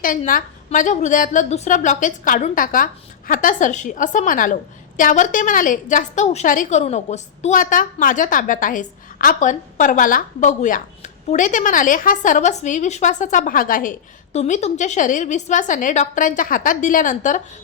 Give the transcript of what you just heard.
त्यांना माझ्या हृदयातलं दुसरं ब्लॉकेज काढून टाका हातासरशी असं म्हणालो. त्यावर ते म्हणाले, जास्त हुशारी करू नकोस, तू आता माझ्या ताब्यात आहेस, आपण परवाला बघूया. पुढे ते म्हणाले, हा सर्वस्वी विश्वासाचा भाग आहे. तुम्ही तुमचे शरीर विश्वासाने डॉक्टरांच्या हातात दिल्यानंतर.